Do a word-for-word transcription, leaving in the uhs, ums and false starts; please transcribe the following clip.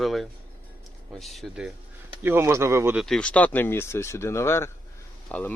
Ось сюди. Його можна виводити і в штатне місце, і сюди наверх. Але